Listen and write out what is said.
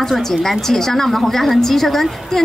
做简单介绍。那我们洪嘉诚机车跟电。